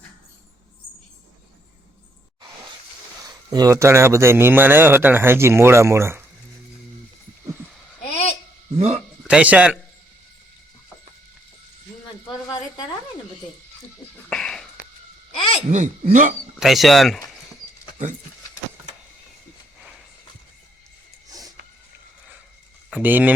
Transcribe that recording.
જો અટાણે આ બધા મહેમાન આવ્યા અટાણે હાજી મોડા મોડા. ટાઈસન. મહેમાન પરવારે તાર આવે ને બધે. ટાઈસન, બે.